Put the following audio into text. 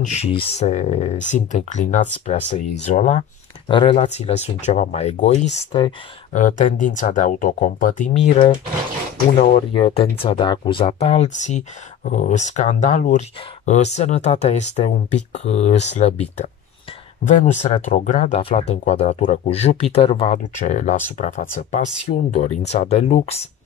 Și se simt înclinați spre a se izola, relațiile sunt ceva mai egoiste, tendința de autocompătimire, uneori tendința de a acuza pe alții, scandaluri, sănătatea este un pic slăbită. Venus retrograd, aflat în quadratură cu Jupiter, va aduce la suprafață pasiuni, dorința de lux.